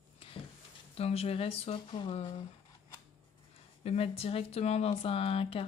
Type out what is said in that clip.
Donc je verrai soit pour le mettre directement dans un